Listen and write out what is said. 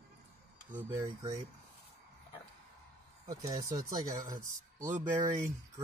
Blueberry grape. Okay, so it's like it's blueberry,